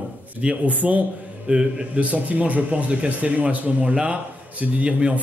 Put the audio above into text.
Je veux dire, au fond, le sentiment, je pense, de Castellion à ce moment-là, c'est de dire, mais en